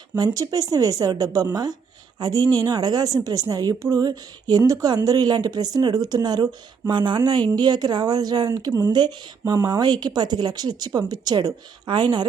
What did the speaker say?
మంచి ప్రశ్న వేశావు డబ్బమ్మ. అది నేను అడగాల్సిన ప్రశ్న. ఇప్పుడు ఎందుకు అందరూ ఇలాంటి ప్రశ్నలు అడుగుతున్నారు? మా నాన్న ఇండియాకి రావడానికి ముందే మా మావయ్యకి 25 లక్షలు ఇచ్చి పంపించాడు. ఆయన.